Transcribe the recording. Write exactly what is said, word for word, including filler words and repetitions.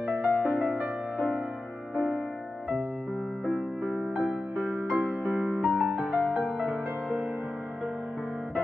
(no speech)